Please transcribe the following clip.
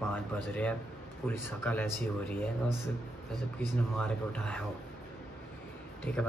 5 बज रहे हैं, पूरी शकल ऐसी हो रही है बस जैसे किसी ने मार के उठाया हो। ठीक है।